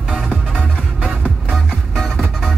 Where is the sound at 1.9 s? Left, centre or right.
Centre.